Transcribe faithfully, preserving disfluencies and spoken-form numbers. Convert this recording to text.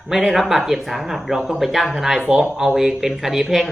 ไม่ได้รับบาดเจ็บสาหัสเราต้องไปจ้างทนายฟ้องเอาเองเป็นคดีแพ่ง